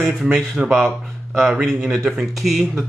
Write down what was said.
Information about reading in a different key.